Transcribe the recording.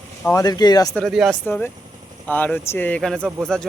আমাদেরকে এই রাস্তাটা দিয়ে আসতে হবে। আর হচ্ছে এখানে সব বসার জন্য।